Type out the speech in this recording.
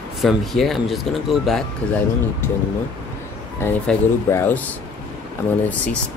From here, I'm just gonna go back because I don't need to anymore. And if I go to browse, I'm gonna see